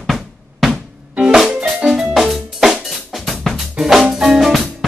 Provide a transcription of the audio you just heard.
(no speech)